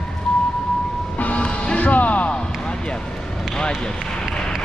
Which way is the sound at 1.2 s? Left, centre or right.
Left.